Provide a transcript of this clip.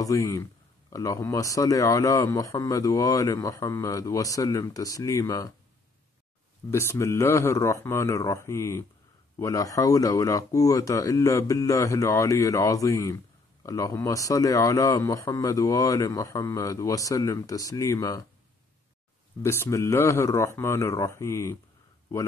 العظيم. اللهم صل على محمد وآل محمد وسلم تسليما. بسم الله الرحمن الرحيم. ولا حول ولا قوة إلا بالله العلي العظيم. اللهم صل على محمد وآل محمد وسلم تسليما. بسم الله الرحمن الرحيم.